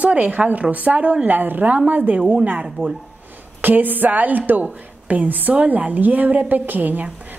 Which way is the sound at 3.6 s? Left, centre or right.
Right.